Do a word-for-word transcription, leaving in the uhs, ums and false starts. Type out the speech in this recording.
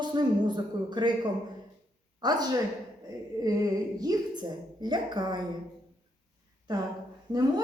Музикою, криком, адже е, їх це лякає. Так, не можна.